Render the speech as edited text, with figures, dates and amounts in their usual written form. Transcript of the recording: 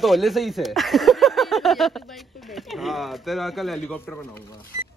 तो ले सही से। हाँ तेरा कल हेलीकॉप्टर बनाऊंगा।